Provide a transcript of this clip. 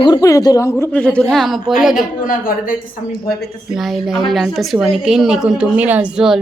ঘুরপুরে ধরো, ঘুরপুরে ধরো। হ্যাঁ, আমার ভয় লাগে। ওনার ঘরে যাইতেছে, আমি ভয় পেতেছি। লা ইলাহা ইল্লা আনতা সুবহানাকা ইন্নী কুনতু মিনাজ।